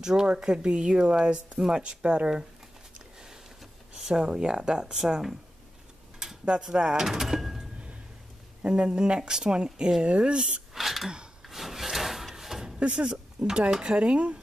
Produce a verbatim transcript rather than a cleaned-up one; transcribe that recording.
Drawer could be utilized much better. So yeah, that's um, that's that. And then the next one is, this is die cutting.